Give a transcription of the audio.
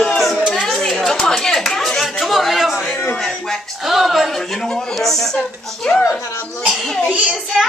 Come on, yeah. Come on, Leo. Come on, buddy. Well, you know what about that? He is.